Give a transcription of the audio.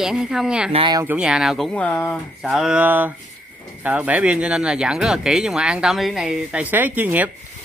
Dạng hay không nha. Nay ông chủ nhà nào cũng sợ bể pin cho nên là dặn rất là kỹ, nhưng mà an tâm đi, này tài xế chuyên nghiệp.